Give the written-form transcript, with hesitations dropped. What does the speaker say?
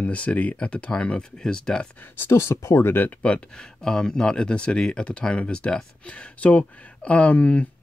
The city at the time of his death. Still supported it, but not in the city at the time of his death. So,